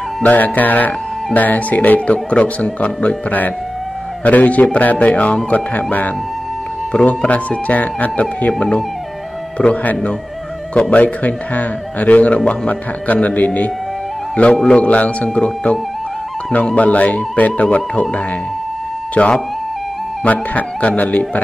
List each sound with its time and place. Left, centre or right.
0.2 s speech: left
7.2 s a man's voice: left
19.2 s speech: left